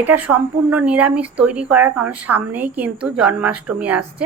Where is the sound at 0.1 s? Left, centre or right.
Centre.